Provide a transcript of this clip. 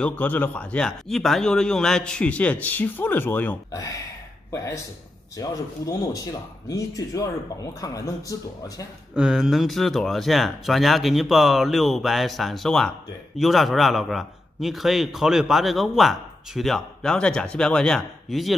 有各自的花钱，一般就是用来驱邪祈福的作用。哎，不碍事，只要是古董都齐了，你最主要是帮我看看能值多少钱。嗯，能值多少钱？专家给你报630万。对，有啥说啥，老哥，你可以考虑把这个万去掉，然后再加几百块钱，预计。